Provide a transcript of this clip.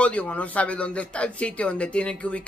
Código, no sabe dónde está el sitio donde tienen que ubicar.